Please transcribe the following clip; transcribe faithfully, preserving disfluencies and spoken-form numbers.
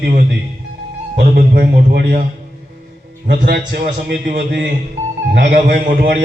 વતી પરબતભાઈ મોઢવાડિયા, નથરાજ સેવા સમિતિ વતી નાગાભાઈ મોઢવાડિયા.